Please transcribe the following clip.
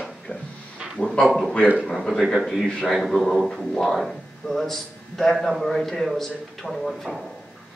Okay. What about the width? Remember they got the East Sangerville Road too wide? Well, that's, that number right there was at 21 feet.